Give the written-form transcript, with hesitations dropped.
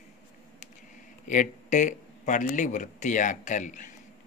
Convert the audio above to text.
8. പള്ളി വൃത്തിയാക്കൽ.